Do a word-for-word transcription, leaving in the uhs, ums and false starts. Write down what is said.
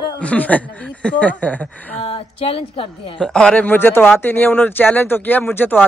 उन्होंने नवीद को चैलेंज कर दिया है। अरे मुझे तो आती नहीं है, उन्होंने चैलेंज तो किया, मुझे तो।